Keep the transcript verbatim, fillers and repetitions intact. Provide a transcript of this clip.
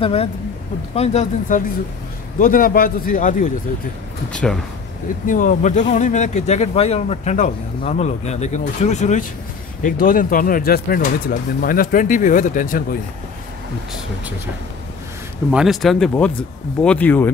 मैं पाँच दस दिन सर्दी, दो दिन बाद तुम आदी हो जाते इतने। अच्छा। इतनी वो मैं देखो, नहीं, मैंने जैकेट पाई और मैं ठंडा हो गया, नॉर्मल हो गया। लेकिन वो शुरू शुरू एक दो दिन तो एडजस्टमेंट होने च लगते। माइनस ट्वेंटी भी होए तो टेंशन कोई नहीं। अच्छा अच्छा अच्छा, माइनस टेन तो बहुत बहुत ही हुए।